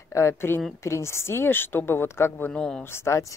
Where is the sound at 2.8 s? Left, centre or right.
Left.